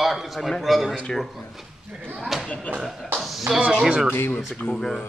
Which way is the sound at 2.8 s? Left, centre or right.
Centre.